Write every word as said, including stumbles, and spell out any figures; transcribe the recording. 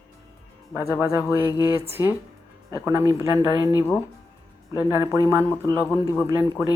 ভাজা ভাজা হয়ে গিয়েছে। এখন আমি ব্লেন্ডারে নিব। ব্লেন্ডারে পরিমাণ মতন লবণ দিব, ব্লেন্ড করে।